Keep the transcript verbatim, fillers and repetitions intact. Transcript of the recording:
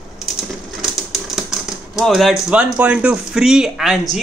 Wow, that's one point two free and.